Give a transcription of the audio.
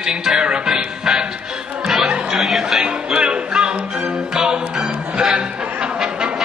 Terribly fat. What do you think will come of that?